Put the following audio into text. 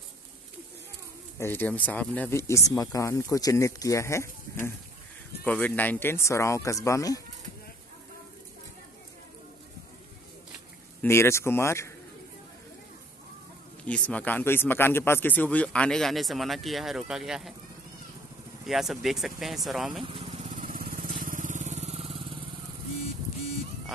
SDM साहब ने भी इस मकान को चिन्हित किया है कोविड-19 सोरांव कस्बा में। नीरज कुमार इस मकान के पास किसी को भी आने जाने से मना किया है, रोका गया है। ये आप सब देख सकते हैं सोरांव में।